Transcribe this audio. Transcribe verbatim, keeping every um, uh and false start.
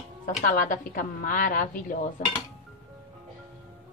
Essa salada fica maravilhosa.